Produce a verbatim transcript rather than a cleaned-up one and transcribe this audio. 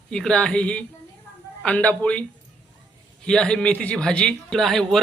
इकडं आहे ही अंडापोळी, ही आहे मेथीची भाजी, इकडं आहे वर.